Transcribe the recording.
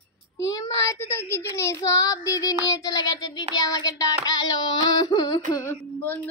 মা, এত তো কিছু নেই, সব দিদি নিয়ে চলে গেছে। দিদি আমাকে টাকালো। বন্ধু।